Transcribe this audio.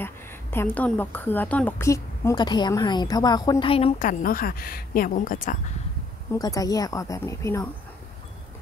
แถมต้นบักเขือ ต้นบักพริก บุ๋มก็แถมให้ เพราะว่าคนไทยนำกันเนาะค่ะ เนี่ย บุ๋มก็จะแยกออกแบบนี้พี่น้อง